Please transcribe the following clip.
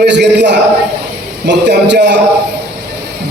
प्रवेश घेतला, मग ते आमच्या.